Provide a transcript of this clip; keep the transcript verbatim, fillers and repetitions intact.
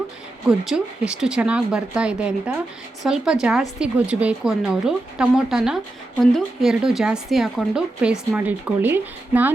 ಗೊಜ್ಜು ಎಷ್ಟು ಚೆನ್ನಾಗಿ ಬರ್ತಾ ಇದೆ ಅಂತ. ಸ್ವಲ್ಪ ಜಾಸ್ತಿ ಗೊಜ್ಜು ಬೇಕು ಅನ್ನೋರು ಟೊಮೊಟೊನ ಒಂದು ಎರಡು ಜಾಸ್ತಿ ಹಾಕ್ಕೊಂಡು ಪೇಸ್ಟ್ ಮಾಡಿ ಇಟ್ಕೊಳ್ಳಿ. ನಾನು.